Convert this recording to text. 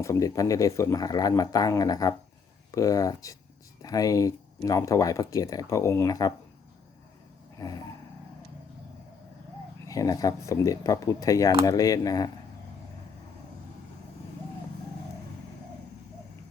สมเด็จพระนเรศวรมหาราชมาตั้งนะครับ เพื่อ ให้น้อมถวายพระเกียรติแด่พระองค์นะครับ นี่นะครับ สมเด็จพระพุทธญาณนเรศนะฮะ